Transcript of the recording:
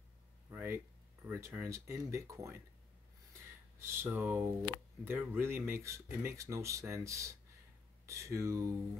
right, returns in Bitcoin. So there really makes no sense to